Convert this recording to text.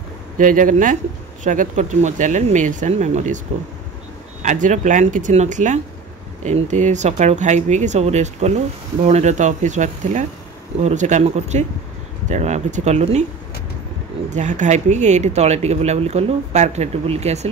ଜୟ ଜଗନ୍ନାଥ, ସ୍ୱାଗତ କରୁଛି ମୋ channel meals and ମେମୋରିଜକୁ। ଆଜିର ପ୍ଲାନ୍ କିଛି ନଥିଲା, ଏମିତି ସକାଳୁ ଖାଇ ପିଇକି ସବୁ ରେଷ୍ଟ କଲୁ। ଭଉଣୀର ତ ଅଫିସ୍ ୱାର୍କ ଥିଲା, ଘରୁ ସେ କାମ କରୁଛି, ତେଣୁ ଆଉ କିଛି କଲୁନି। ଯାହା ଖାଇ ପିଇକି ଏଇଠି ତଳେ ଟିକେ ବୁଲାବୁଲି କଲୁ, ପାର୍କରେ ଟିକେ ବୁଲିକି ଆସିଲୁ।